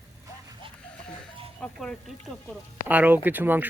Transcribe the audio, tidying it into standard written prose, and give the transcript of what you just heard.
Of করো, একটু একটু অফ করো। আরও কিছু মাংস।